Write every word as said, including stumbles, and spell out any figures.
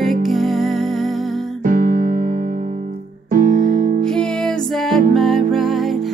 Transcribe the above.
He is at my right.